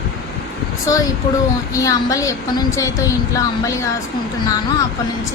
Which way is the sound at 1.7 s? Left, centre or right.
Centre.